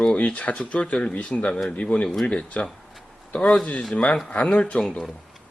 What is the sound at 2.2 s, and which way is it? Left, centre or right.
Speech, left.